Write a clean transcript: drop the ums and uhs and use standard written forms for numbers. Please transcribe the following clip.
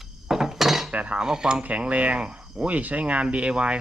แต่ถามว่าความแข็งแรงโอ้ยใช้งาน DIY.